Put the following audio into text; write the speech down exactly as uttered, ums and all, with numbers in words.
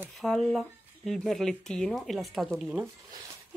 Farfalla, il merlettino e la scatolina.